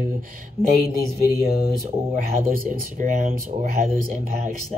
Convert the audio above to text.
Who made these videos or had those Instagrams or had those impacts.